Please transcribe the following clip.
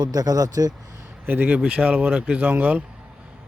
দেখা যাচ্ছে। এদিকে বিশাল বড় একটি জঙ্গল।